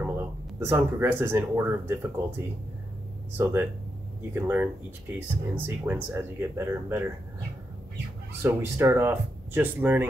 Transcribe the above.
Tremolo. The song progresses in order of difficulty so that you can learn each piece in sequence as you get better and better. So we start off just learning.